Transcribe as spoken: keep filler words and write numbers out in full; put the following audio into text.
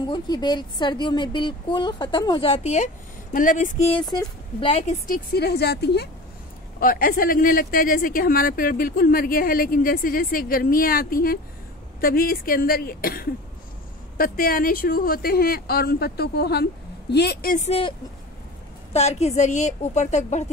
अंगूर की बेल सर्दियों में बिल्कुल ख़त्म हो जाती है, मतलब इसकी ये सिर्फ ब्लैक स्टिक्स ही रह जाती हैं और ऐसा लगने लगता है जैसे कि हमारा पेड़ बिल्कुल मर गया है। लेकिन जैसे जैसे गर्मियाँ आती हैं तभी इसके अंदर ये पत्ते आने शुरू होते हैं और उन पत्तों को हम ये इस तार के ज़रिए ऊपर तक बढ़ते।